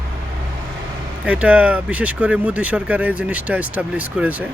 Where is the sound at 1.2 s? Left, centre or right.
Centre.